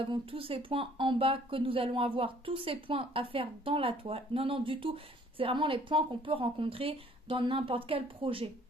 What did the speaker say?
Avons tous ces points en bas que nous allons avoir tous ces points à faire dans la toile. Non, non, du tout. C'est vraiment les points qu'on peut rencontrer dans n'importe quel projet.